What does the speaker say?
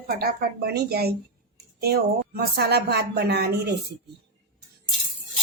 ફટાફટ બની જાય તેવો મસાલા ભાત બનાવવાની રેસીપી.